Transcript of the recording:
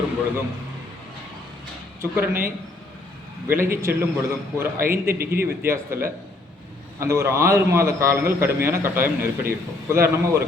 பொழுதும் சுக்கிரனை விலகி செல்லும் பொழுதும் ஒரு 5 டிகிரி வித்தியாசத்தில் அந்த ஒரு 6 மாத காலங்கள் கடுமையான கட்டாயம் நெருக்கடி இருக்கும். உதாரணமாக ஒரு